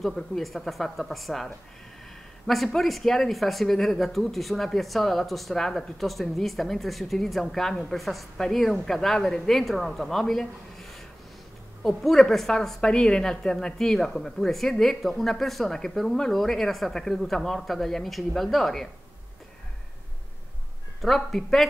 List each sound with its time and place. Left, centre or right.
0.0 s a woman's voice: centre
21.0 s a woman's voice: centre